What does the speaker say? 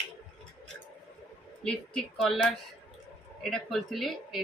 Lipstick colour ଏଇଟା ଖୋଲିଥିଲି।